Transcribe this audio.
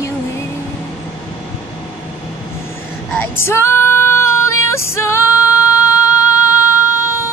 Knew it. I told you so.